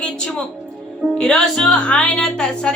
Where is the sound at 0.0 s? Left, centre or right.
Centre.